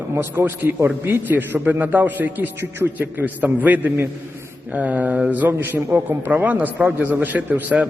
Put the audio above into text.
Московській орбіті, щоб, надавши якісь чуть-чуть якісь там видимі зовнішнім оком права, насправді залишити все.